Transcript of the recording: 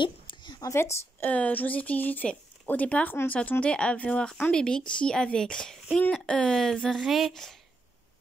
En fait, je vous explique vite fait. Au départ, on s'attendait à voir un bébé qui avait une vraie.